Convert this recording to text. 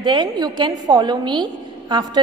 Then you can follow me after.